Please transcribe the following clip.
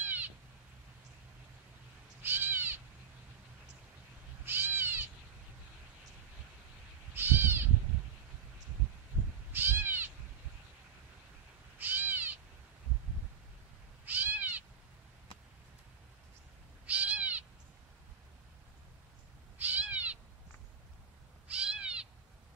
(no speech)